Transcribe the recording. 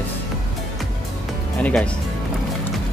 Ini guys.